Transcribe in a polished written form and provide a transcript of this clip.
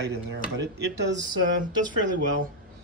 In there, but it does fairly well.